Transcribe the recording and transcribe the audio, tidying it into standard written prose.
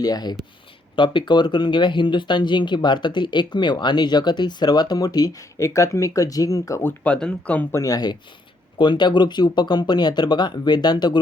आहे. Topic cover करून घेऊया. हिंदुस्तान झिंक ही भारतातील एकमेव आणि जगातील सर्वात मोठी एकात्मिक झिंक उत्पादन कंपनी आहे. कोणत्या ग्रुपची उपकंपनी आहे? तर बघा, वेदांत ग्रुप.